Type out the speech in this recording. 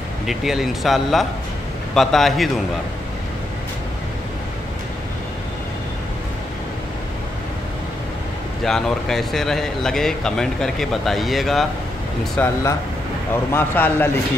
Detail इंशाअल्लाह बता ही दूंगा। जानवर कैसे रहे लगे कमेंट करके बताइएगा इंशाअल्लाह, और माशाअल्लाह लिखिए।